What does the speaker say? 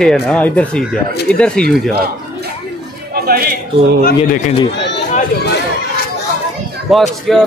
है ना, इधर से ही जा, इधर से यूँ जा। तो ये देखें जी, बस क्या।